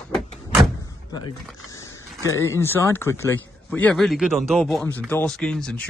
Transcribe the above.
Better get it inside quickly. But yeah, really good on door bottoms and door skins and